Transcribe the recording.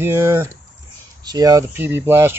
Here, see how the PB Blaster